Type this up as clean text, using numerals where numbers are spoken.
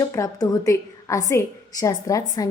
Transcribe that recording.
प्राप्त होते असे शास्त्रात सांगितले.